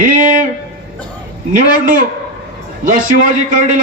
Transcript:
ही निवडणूक जर शिवाजी कर्डिले.